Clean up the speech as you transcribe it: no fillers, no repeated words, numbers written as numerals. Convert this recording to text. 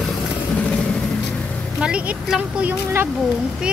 Maliit lang po yung labong.